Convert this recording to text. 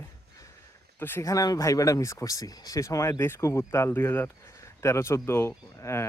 তো সেখানে আমি ভাইবাটা মিস করছি। সে সময় দেশ খুব উত্তাল, 2013-14।